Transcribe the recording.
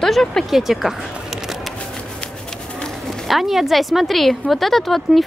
Тоже в пакетиках? А нет, Зай, смотри, вот этот вот не в